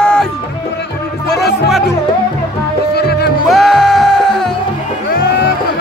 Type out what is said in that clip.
Brosse Badou.